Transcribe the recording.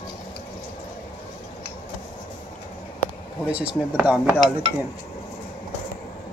थोड़े से इसमें बादाम भी डाल देते हैं।